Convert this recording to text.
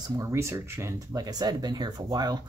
Some more research, and like I said, I've been here for a while.